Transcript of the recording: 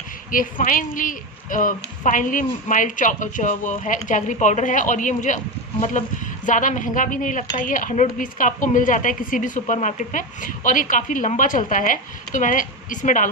ये finally mild वो है जैगरी पाउडर है और ये मुझे मतलब ज़्यादा महंगा भी नहीं लगता। ये 100 रुपीज़ का आपको मिल जाता है किसी भी सुपरमार्केट में और ये काफ़ी लंबा चलता है। तो मैंने इसमें डालूँ।